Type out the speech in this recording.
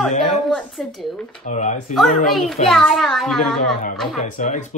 Don't know what to do. All right, so you're on the fence. Yeah, I have. You're going to go I have. Okay, so.